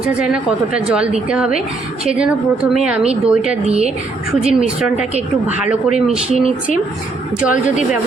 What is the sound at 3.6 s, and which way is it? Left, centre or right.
Speech, right.